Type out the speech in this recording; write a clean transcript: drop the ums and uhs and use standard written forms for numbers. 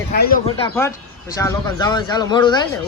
ખાઈ લો ફટાફટ, પછી આ લોકોને જવાનું. ચાલો, મોડું થાય ને.